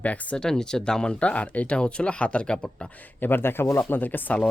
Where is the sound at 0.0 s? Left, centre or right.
Left.